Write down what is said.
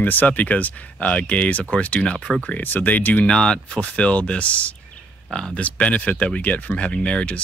This up because gays, of course, do not procreate. So they do not fulfill this benefit that we get from having marriages.